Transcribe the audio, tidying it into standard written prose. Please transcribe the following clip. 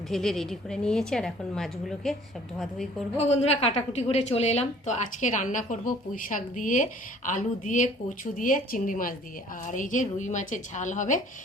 ঢেলে রেডি করে নিয়েছি। আর এখন মাছগুলোকে সব ধোয়াধুয়ি করবো। বন্ধুরা, কাটাকুটি করে চলে এলাম। তো আজকে রান্না করব পুঁই শাক দিয়ে, আলু দিয়ে, কচু দিয়ে, চিংড়ি মাছ দিয়ে, আর এই যে রুই মাছের ঝাল হবে।